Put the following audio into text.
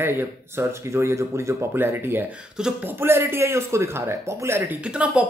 ये सर्च की जो ये जो पूरी जो पॉपुलैरिटी है, तो जो पॉपुलैरिटी है ये उसको दिखा रहा है, पॉपुलैरिटी कितना।